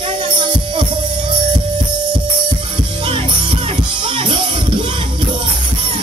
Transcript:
ได้รางวัล โอ้โห ไปไปไป